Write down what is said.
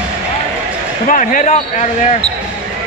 Come on, head up out of there.